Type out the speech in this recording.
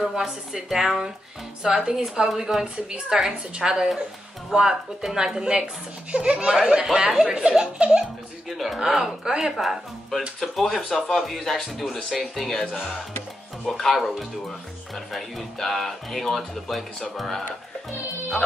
Wants to sit down, so I think he's probably going to be starting to try to walk within like the next month and a half or two. He's getting already. Oh, go ahead, Pop. But to pull himself up, he was actually doing the same thing as what Cairo was doing. Matter of fact, he would hang on to the blankets of our.